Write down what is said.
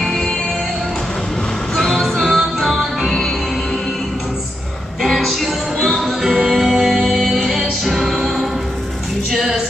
Goes on your knees that you won't let show. You just.